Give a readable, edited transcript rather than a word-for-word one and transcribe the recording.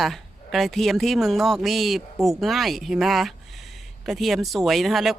กระเทียมที่เมืองนอกนี่ปลูกง่ายเห็นไหมคะ กระเทียมสวยนะคะแล้ว